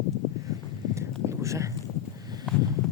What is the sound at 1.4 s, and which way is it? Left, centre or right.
Speech, right.